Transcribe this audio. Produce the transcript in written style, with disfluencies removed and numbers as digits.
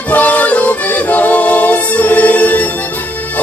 Polu wyrosły.